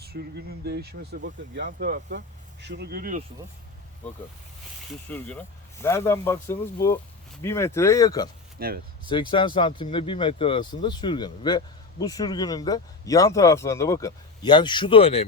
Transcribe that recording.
Sürgünün değişmesi, bakın yan tarafta şunu görüyorsunuz. Bakın şu sürgünü. Nereden baksanız bu 1 metreye yakın. Evet. 80 santimle 1 metre arasında sürgünü ve bu sürgünün de yan taraflarında bakın. Yani şu da önemli.